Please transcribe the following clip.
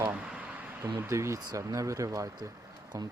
Тому дивіться, не виривайте.